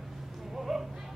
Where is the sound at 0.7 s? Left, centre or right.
Centre.